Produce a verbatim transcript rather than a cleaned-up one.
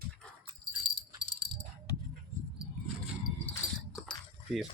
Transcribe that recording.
Peace.